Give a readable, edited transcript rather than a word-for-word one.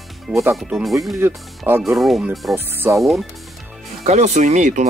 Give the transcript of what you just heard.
Вот так вот он выглядит. Огромный просто салон. Колеса имеет у